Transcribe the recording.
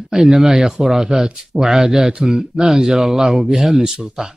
وإنما هي خرافات وعادات ما أنزل الله بها من سلطان.